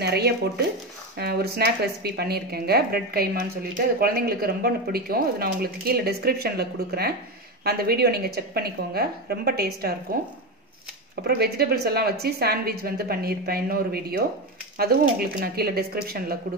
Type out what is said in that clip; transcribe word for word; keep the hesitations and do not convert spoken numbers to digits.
நிறைய போட்டு ஒரு ஸ்நாக் ரெசிபி பண்ணியிருக்கேங்க, பிரெட் கைமான்னு சொல்லிட்டு. அது குழந்தைங்களுக்கு ரொம்ப பிடிக்கும். அது நான் உங்களுக்கு கீழே டிஸ்கிரிப்ஷனில் கொடுக்குறேன், அந்த வீடியோ நீங்கள் செக் பண்ணிக்கோங்க, ரொம்ப டேஸ்ட்டாக இருக்கும். அப்புறம் வெஜிடபிள்ஸ் எல்லாம் வச்சு சாண்ட்விச் வந்து பண்ணியிருப்பேன் இன்னொரு வீடியோ, அதுவும் உங்களுக்கு நான் கீழே டிஸ்கிரிப்ஷனில் கொடுக்குறேன்.